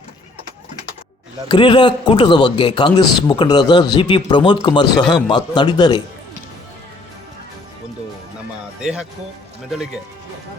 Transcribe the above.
ಕ್ರೀಡಾಕೂಟದ ಬಗ್ಗೆ ಕಾಂಗ್ರೆಸ್ ಮುಖಂಡರಾದ ಜಿಪಿ ಪ್ರಮೋದ್ ಕುಮಾರ್ ಸಹ ಮಾತನಾಡಿದ್ದಾರೆ. ಒಂದು ನಮ್ಮ ದೇಹಕ್ಕೂ ಮೆದುಳಿಗೆ.